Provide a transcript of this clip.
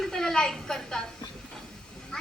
त्याला लाईक करतात.